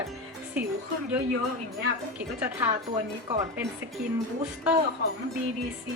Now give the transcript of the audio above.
สิวขึ้นเยอะๆ อย่างเงี้ยกุ๊กกิ๊ก็จะทาตัวนี้ก่อนเป็น Skin Booster ของ BDC.